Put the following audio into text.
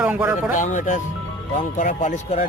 রং করার পরে? দাম এটা রং করা, পালিশ করা।